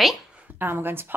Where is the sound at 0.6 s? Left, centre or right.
Right.